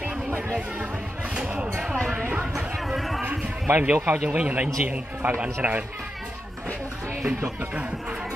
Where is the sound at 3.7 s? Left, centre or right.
Right.